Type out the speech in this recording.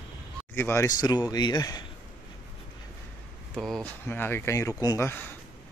की बारिश शुरू हो गई है तो मैं आगे कहीं रुकूंगा।